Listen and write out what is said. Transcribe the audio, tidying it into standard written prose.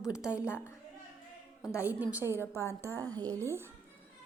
ಬಿಡ್ತಾಯಿಲ್ಲ. ಒಂದು 5 ನಿಮಿಷ ಇರಪ್ಪ ಅಂತ ಹೇಳಿ.